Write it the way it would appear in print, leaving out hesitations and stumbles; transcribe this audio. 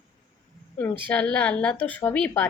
ইনশাল্লাহ আল্লাহ তো সবই পারে।